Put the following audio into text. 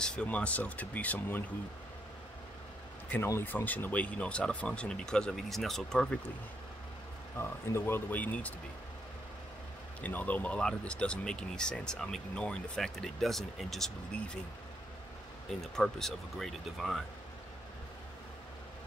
Feel myself to be someone who can only function the way he knows how to function, and because of it, he's nestled perfectly in the world the way he needs to be. And although a lot of this doesn't make any sense, I'm ignoring the fact that it doesn't and just believing in the purpose of a greater divine.